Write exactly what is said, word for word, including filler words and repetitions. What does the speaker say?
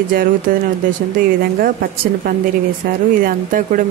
జరుగుతుందనే ఉద్దేశంతో ఈ విధంగా పచ్చని పందిరి వేశారు. ఇదంతా కూడా.